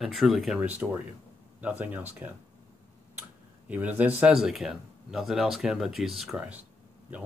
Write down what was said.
And truly can restore you. Nothing else can. Even if it says it can, nothing else can but Jesus Christ.